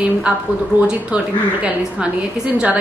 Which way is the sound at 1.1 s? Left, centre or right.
Right.